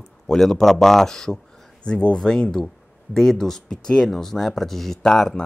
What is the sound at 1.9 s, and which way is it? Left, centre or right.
Speech, left.